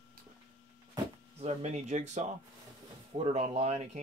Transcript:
This is our mini jigsaw. Ordered online. It came.